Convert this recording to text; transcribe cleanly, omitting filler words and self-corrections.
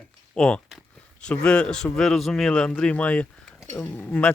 О, щоб ви розуміли, Андрій має.